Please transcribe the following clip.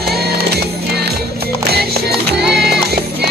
Перше вересня.